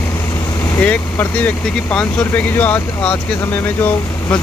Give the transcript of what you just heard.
एक प्रति व्यक्ति की 500 रुपये की जो आज के समय में जो।